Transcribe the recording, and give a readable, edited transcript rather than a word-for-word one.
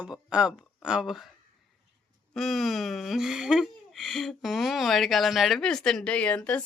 అబ్బో అబ్బో. వాడికి అలా నడిపిస్తుంటే ఎంత.